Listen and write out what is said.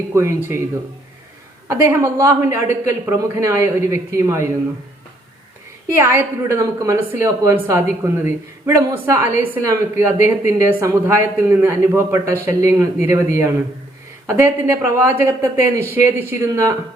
ക്കുകയും ചെയ്തു. അദ്ദേഹം അള്ളാഹുവിന്റെ അടുക്കൽ പ്രമുഖനായ ഒരു വ്യക്തിയുമായിരുന്നു. ഈ ആയത്തിലൂടെ നമുക്ക് മനസ്സിലാക്കുവാൻ സാധിക്കുന്നത്, ഇവിടെ മൂസ അലൈഹിസ്സലാമിക്ക് അദ്ദേഹത്തിന്റെ സമുദായത്തിൽ നിന്ന് അനുഭവപ്പെട്ട ശല്യങ്ങൾ നിരവധിയാണ്. അദ്ദേഹത്തിന്റെ പ്രവാചകത്വത്തെ നിഷേധിച്ചിരുന്ന